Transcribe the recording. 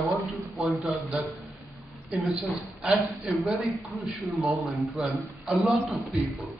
I want to point out that, in a sense, at a very crucial moment when a lot of people,